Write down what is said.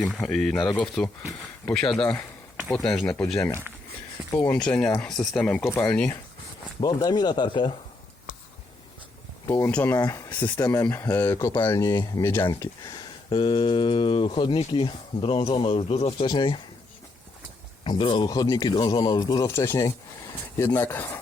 I na Rogowcu posiada potężne podziemia. Połączenia systemem kopalni. Bob, daj mi latarkę. Połączona systemem kopalni Miedzianki. Chodniki drążono już dużo wcześniej. Chodniki drążono już dużo wcześniej. Jednak